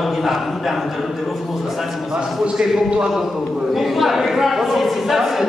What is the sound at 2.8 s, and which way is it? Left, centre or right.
Speech, right.